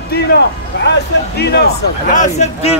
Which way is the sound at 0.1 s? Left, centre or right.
Left.